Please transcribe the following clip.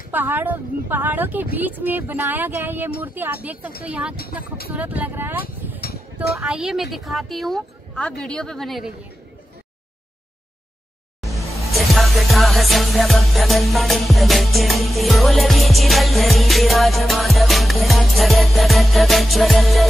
पहाड़ों के बीच में बनाया गया है ये मूर्ति। आप देख सकते हो यहाँ कितना खूबसूरत लग रहा है। तो आइए मैं दिखाती हूँ, आप वीडियो पे बने रहिए।